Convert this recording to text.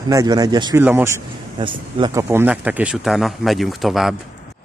41-es villamos, ezt lekapom nektek, és utána megyünk tovább.